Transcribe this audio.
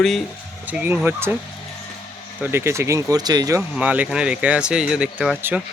Checking হচ্ছে, তো ডেকে চেকিং করছে। এই যে মাল এখানে রেখে আছে, এই যে দেখতে পাচ্ছ।